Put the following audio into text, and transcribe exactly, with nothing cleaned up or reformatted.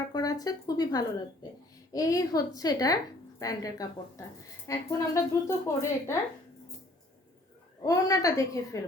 করা আছে, খুবই ভালো লাগবে। এই হচ্ছে এটার প্যান্টের কাপড়টা। এখন আমরা দ্রুত করে এটার ওড়নাটা দেখে ফেলব।